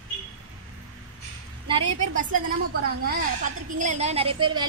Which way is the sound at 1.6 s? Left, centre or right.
Centre.